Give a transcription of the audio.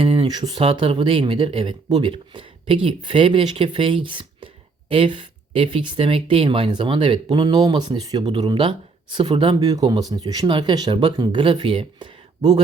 Şu sağ tarafı değil midir? Evet, bu bir. Peki F bileşke Fx F fx demek değil mi aynı zamanda? Evet. Bunun ne olmasını istiyor bu durumda? Sıfırdan büyük olmasını istiyor. Şimdi arkadaşlar bakın grafiğe. Bu